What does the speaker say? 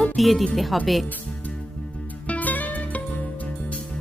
দিয়ে দিতে হবে।